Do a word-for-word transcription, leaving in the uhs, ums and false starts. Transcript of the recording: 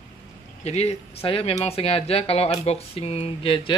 Jadi saya memang sengaja kalau unboxing gadget.